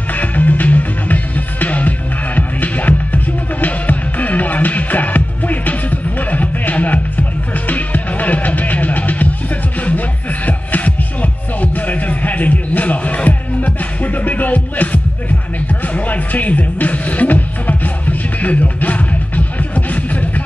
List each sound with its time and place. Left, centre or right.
0.1 s music: left